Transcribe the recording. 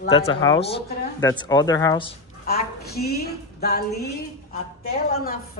That's a house. That's other house. Aqui, dali, até lá na